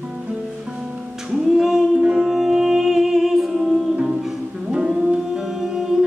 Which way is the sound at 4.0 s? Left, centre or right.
Centre.